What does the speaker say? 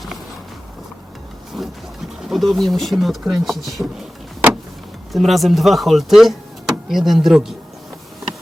Podobnie musimy odkręcić tym razem dwa holty, jeden drugi.